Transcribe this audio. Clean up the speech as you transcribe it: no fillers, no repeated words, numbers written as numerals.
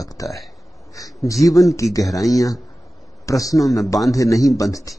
लगता है। जीवन की गहराइयां प्रश्नों में बांधे नहीं बंधती।